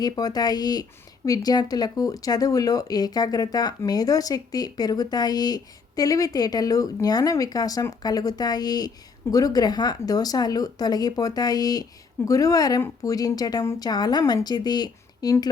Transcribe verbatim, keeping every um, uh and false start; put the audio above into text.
పోతాయి. విద్యార్థులకు చదువులో ఏకాగ్రత, మేధోశక్తి పెరుగుతాయి. తెలివితేటలు, జ్ఞాన వికాసం కలుగుతాయి. గురుగ్రహ దోషాలు తొలగిపోతాయి. గురువారం పూజించటం చాలా మంచిది. ఇంట్లో.